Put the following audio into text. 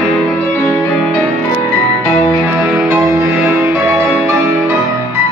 (no speech)